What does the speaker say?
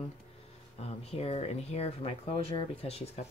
Here and here for my closure because she's got